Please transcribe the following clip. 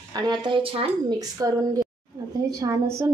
आणि आता हे छान मिक्स करून घे. आता हे छान असं.